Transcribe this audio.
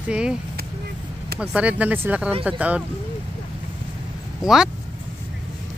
See? Magpared na sila karon tataod. What?